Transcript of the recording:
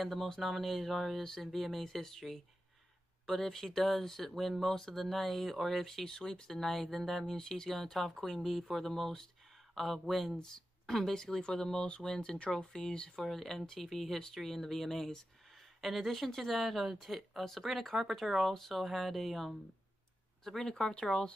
And the most nominated artist in VMA's history. But if she does win most of the night, or if she sweeps the night, then that means she's gonna top Queen Bey for the most wins, basically for the most wins and trophies for the MTV history in the VMAs. In addition to that, Sabrina Carpenter also had a